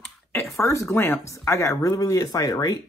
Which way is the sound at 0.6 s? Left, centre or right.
Left.